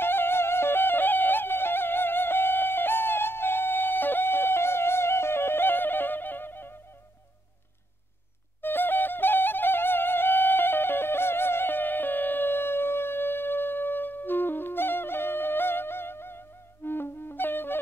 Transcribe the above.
(no speech)